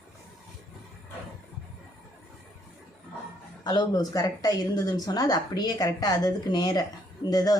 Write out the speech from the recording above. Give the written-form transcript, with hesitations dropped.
அளவு ப்ளவுஸ் கரெக்டாக இருந்ததுன்னு சொன்னால் அது அப்படியே கரெக்டாக அது அதுக்கு நேராக இந்த இதை.